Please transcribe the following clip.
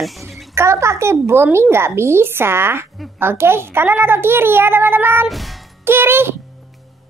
Kalau pakai bom ini nggak bisa. Oke, kanan atau kiri ya teman-teman? Kiri.